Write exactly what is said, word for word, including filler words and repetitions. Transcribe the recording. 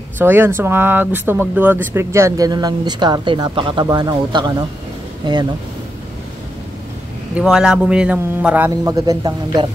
So ayun, sa mga gusto mag dual disc brake dyan, ganun lang yung diskarte, napakataba ng utak, ano. Ayan, no. Hindi mo kailangan bumili ng maraming magagandang inverter.